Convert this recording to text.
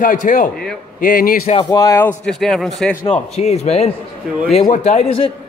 Hotel. Yep. Yeah, New South Wales, just down from Cessnock. Cheers, man. Yeah, what date is it?